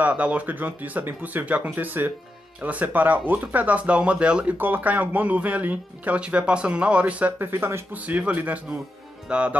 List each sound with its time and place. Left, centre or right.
0.0 s speech: centre
4.6 s speech: right
7.3 s speech: right
7.9 s speech: centre
9.3 s music: centre